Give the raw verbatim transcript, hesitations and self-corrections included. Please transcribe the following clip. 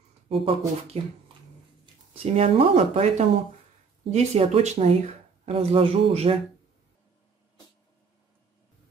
в упаковке. Семян мало, поэтому здесь я точно их разложу уже.